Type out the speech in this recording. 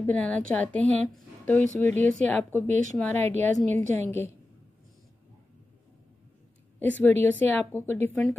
बनाना चाहते हैं तो इस वीडियो से आपको बेशुमार आइडियाज़ मिल जाएंगे। इस वीडियो से आपको डिफरेंट।